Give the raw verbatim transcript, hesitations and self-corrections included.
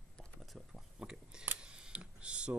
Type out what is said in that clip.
Bon, that's about one. Okay. So.